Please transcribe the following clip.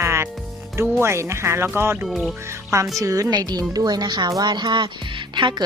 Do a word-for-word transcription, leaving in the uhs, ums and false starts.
าศด้วยนะคะ แล้วก็ดูความชื้นในดินด้วยนะคะว่าถ้าถ้าเกิด